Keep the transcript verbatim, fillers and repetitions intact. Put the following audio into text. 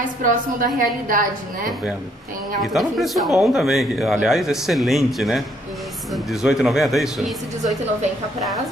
Mais próximo da realidade, né? Tô vendo. Tem E tá no preço bom também, aliás, excelente, né? Isso. dezoito e noventa, é isso? Isso, dezoito e noventa a prazo.